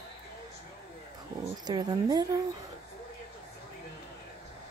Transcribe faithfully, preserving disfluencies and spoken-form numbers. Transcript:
Pull through the middle.